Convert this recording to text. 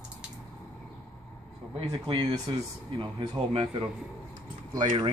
So basically this is, you know, his whole method of layering.